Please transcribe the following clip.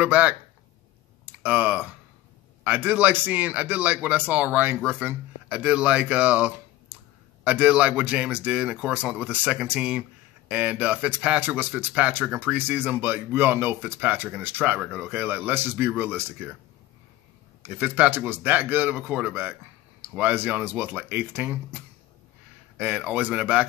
Quarterback, I did like what I saw Ryan Griffin. I did like what Jameis did, and of course with the second team. And Fitzpatrick was Fitzpatrick in preseason, but we all know Fitzpatrick and his track record, okay? Like, let's just be realistic here. If Fitzpatrick was that good of a quarterback, why is he on his, what, like eighth team? And always been a backup?